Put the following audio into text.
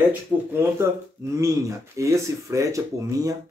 Por conta minha. Esse frete é por minha